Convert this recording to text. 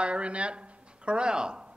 In that corral.